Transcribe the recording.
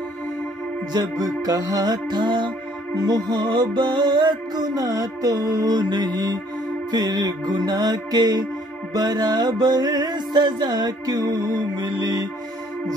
जब कहा था मोहब्बत गुनाह तो नहीं, फिर गुनाह के बराबर सजा क्यों मिली।